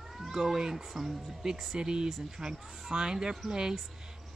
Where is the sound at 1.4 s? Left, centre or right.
Centre.